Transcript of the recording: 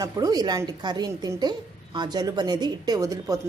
అప్పుడు ఇలాంటి కర్రీని తింటే ఆ జలుబు అనేది ఇట్టే వదిలిపోతుంది.